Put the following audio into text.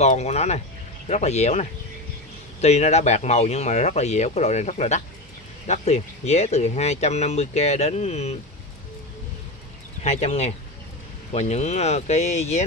Con của nó này rất là dẻo này, tuy nó đã bạc màu nhưng mà rất là dẻo. Cái loại này rất là đắt, đắt tiền, vé từ 250k đến 200 ngàn. Và những cái vé.